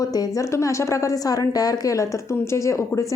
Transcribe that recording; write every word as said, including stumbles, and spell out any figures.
होते. जर तुम्ही अशा प्रकारचे सारण तयार केलं तर तुमचे जे उकडीचे.